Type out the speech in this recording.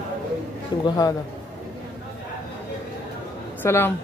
تبقى هذا. سلام.